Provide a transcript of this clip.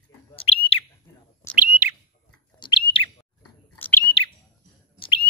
(no speech)